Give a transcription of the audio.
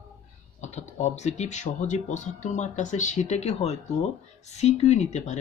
অর্থাৎ অবজেক্টিভ সহ যে 75 মার্ক আছে সেটাকে হয়তো সিকিউ নিতে পারে।